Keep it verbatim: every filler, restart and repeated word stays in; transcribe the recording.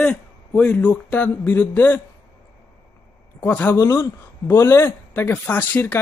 ওই লোকটার বিরুদ্ধে কথা বলুন, বলে তাকে ফাঁসির।